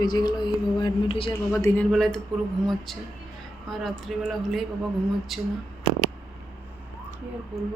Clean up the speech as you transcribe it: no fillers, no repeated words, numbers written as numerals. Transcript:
বেজে গেল, এই বাবা অ্যাডমিট হয়েছে। আর বাবা দিনের বেলায় তো পুরো ঘুমাচ্ছে, আর রাত্রিবেলা হলেই বাবা ঘুমাচ্ছে না। কী আর বলবো।